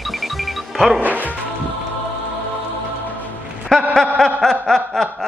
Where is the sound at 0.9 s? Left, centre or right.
Right.